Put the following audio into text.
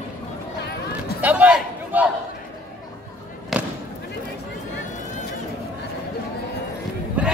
Sampai jumpa.